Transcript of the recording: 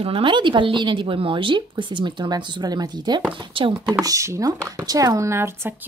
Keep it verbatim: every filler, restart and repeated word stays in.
Una marea di palline tipo emoji, queste si mettono penso sopra le matite, c'è un peluscino, c'è un orsacchiotto.